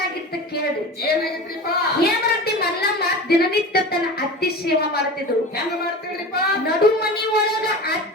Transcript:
ಏನಾಗಿತ್ತು ಕೇಳಿ. ಏನಾಗಿತ್ರಿಪ್ಪ? ಹೇಮರೆಡ್ಡಿ ಮಲ್ಲಮ್ಮ ದಿನನಿತ್ಯ ತನ್ನ ಅತ್ತಿ ಸೇವಾ ಮಾಡ್ತಿದ್ರು. ಹೆಂಗ ಮಾಡ್ತೀರಿಪ್ಪ? ನಡು ಮನಿ ಒಳಗ.